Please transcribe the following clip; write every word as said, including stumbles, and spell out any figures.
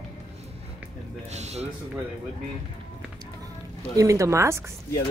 And then, so this is where they would be. But You mean the masks? Yeah.